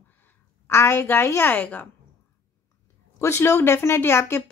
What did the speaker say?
आएगा ही आएगा। कुछ लोग डेफिनेटली आपके।